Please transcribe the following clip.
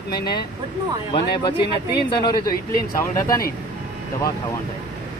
महीने वने बची ने 3 दनों रे जो इडली ने चावल रहता नी, तो वा खावाण है।